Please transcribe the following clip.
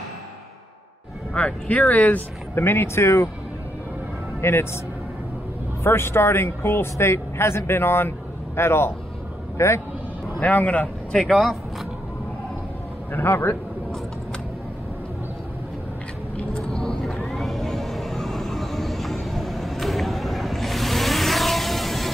All right, here is the Mini 2 in its first starting cool state, hasn't been on at all. Okay, now I'm gonna take off and hover it.